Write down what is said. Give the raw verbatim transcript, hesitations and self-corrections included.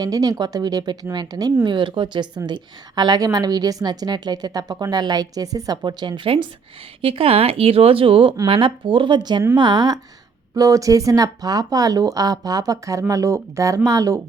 నేను కొత్త వీడియో పెట్టిన వెంటనే మీ వరకు వచ్చేస్తుంది. అలాగే మన వీడియోస్ నచ్చినట్లయితే తప్పకుండా లైక్ చేసి సపోర్ట్ చేయండి ఫ్రెండ్స్. ఇక ఈరోజు మన పూర్వజన్మలో చేసిన పాపాలు, ఆ పాప కర్మలు, ధర్మాలు.